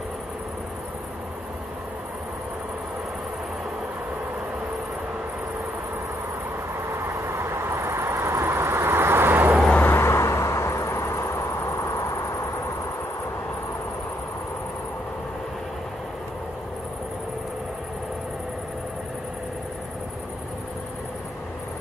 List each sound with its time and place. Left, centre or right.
7.0 s vehicle: right
8.0 s vehicle: right
9.8 s vehicle: left